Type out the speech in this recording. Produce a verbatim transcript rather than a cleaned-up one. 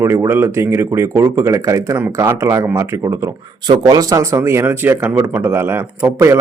உடலில் தேங்கியிருக்கக்கூடிய கொழுப்புகளை கரைத்து நமக்கு ஆற்றலாக மாற்றி கொடுத்துரும். ஸோ கொலஸ்ட்ரால்ஸ் வந்து எனர்ஜியாக கன்வெர்ட் பண்ணுறதால தொப்பையெல்லாம்.